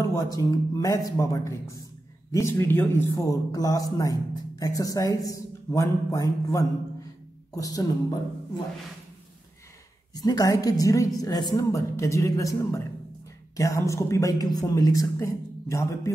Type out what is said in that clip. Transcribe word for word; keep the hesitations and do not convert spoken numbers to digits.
Watching Maths Baba Tricks. This video is for class ninth, exercise one point one, question number one. इसने कहा है कि zero is rational number. क्या zero एक rational number है? क्या हम उसको P by Q form में लिख सकते हैं, जहां पे पी।